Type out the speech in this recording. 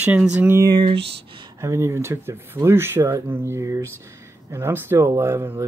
In years. I haven't even took the flu shot in years, and I'm still alive and living.